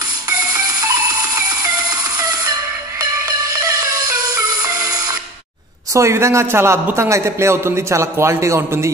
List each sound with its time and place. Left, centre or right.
0.3 s music: right
5.9 s a man's voice: right